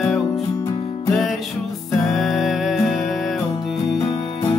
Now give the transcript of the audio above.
Deixa o céu.